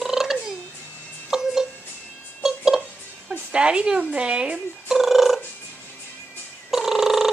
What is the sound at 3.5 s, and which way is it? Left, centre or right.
A woman's voice, centre.